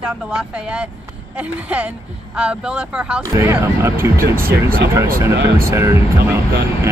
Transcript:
Down to Lafayette and then build up our house there. Up to 10 students. They try to sign up every Saturday to come out.